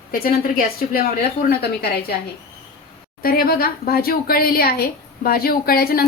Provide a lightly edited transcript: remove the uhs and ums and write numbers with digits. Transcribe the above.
त्याच्यानंतर गॅसची फ्लेम आपल्याला पूर्ण कमी करायची आहे. तर हे बघा, भाजी उकळलेली आहे. भाजी उकळल्याच्या नंतर.